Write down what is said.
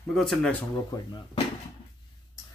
Let me go to the next one real quick, man.